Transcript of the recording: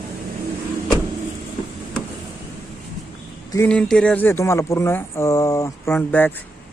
Clean interior जे तुम्हाला पूर्ण फ्रंट बॅक.